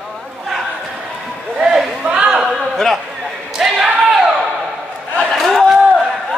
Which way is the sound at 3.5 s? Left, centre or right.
Centre.